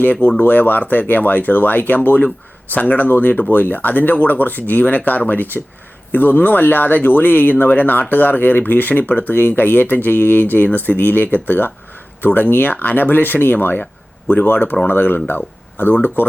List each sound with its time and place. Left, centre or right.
0.0 s speech: left